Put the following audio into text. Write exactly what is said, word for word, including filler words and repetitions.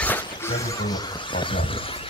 Tervetuloa Pasilalle.